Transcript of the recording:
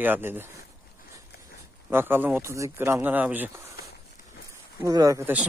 Gel dedi. Bakalım 32 gramda ne yapacak. Buyur arkadaşım.